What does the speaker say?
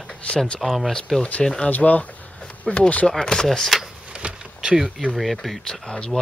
Centre armrest built in as well, with also access to your rear boot as well.